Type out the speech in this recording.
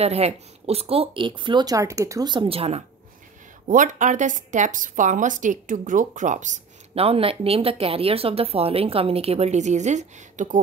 है उसको एक flow chart के through समझाना। What are the steps farmers take to grow crops? Now name the carriers of the following communicable diseases. तो